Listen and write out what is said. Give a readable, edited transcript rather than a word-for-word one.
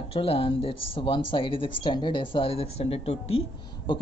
And its one side is extended, SR is extended to T. Okay.